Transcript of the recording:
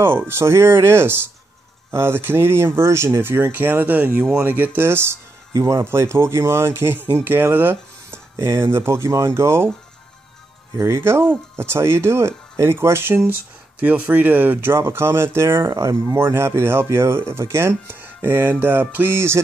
So here it is, the Canadian version. If you're in Canada and you want to get this, you want to play Pokemon in Canada and the Pokemon Go, here you go. That's how you do it. Any questions? Feel free to drop a comment there. I'm more than happy to help you out if I can. And please hit